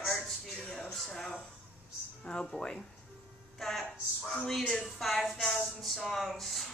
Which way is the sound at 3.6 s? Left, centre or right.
Centre.